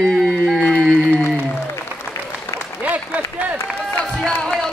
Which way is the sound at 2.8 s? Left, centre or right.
Right.